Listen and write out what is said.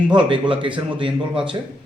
Involve, এগুলো কেসের মধ্যে ইনভলভ আছে।